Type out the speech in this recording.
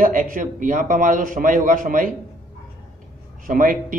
यहाँ पर हमारा जो समय होगा, समय टी।